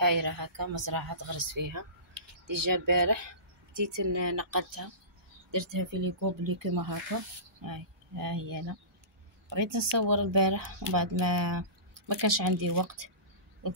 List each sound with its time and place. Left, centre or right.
0.0 s speech: right